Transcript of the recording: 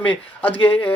আজকে।